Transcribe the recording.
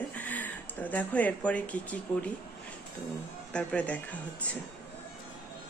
তো দেখো এরপরে কি কি করি, তো তারপরে দেখা হচ্ছে।